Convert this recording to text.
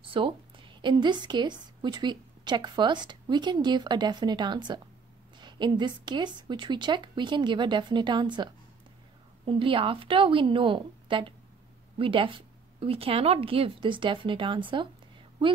So, in this case, which we check first, we can give a definite answer. In this case, which we check, we can give a definite answer. Only after we know that we cannot give this definite answer, we'll